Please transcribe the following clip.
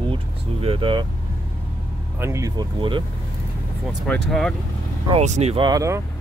Gut, so wie er da angeliefert wurde. Vor 2 Tagen aus Nevada.